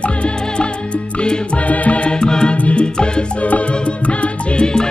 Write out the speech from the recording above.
Inwe anyị Jesu na Chineke.